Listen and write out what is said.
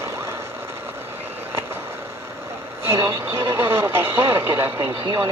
Unidos quiere garantizar que las tensiones.